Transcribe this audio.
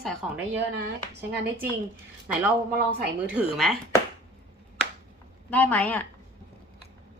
ใส่ของได้เยอะนะ ใช้งานได้จริง ไหนเรามาลองใส่มือถือไหม ได้ไหมอ่ะ